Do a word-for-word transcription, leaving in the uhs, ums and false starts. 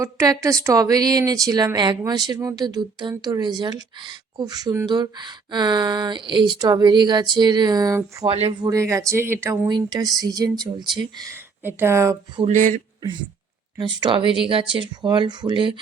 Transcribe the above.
ছোট্ট একটা স্ট্রবেরি এনেছিলাম, এক মাসের মধ্যে দুর্দান্ত রেজাল্ট, খুব সুন্দর। এই স্ট্রবেরি গাছের ফলে ভরে গেছে। এটা উইন্টার সিজন চলছে, এটা ফুলের স্ট্রবেরি গাছের ফল ফুলে।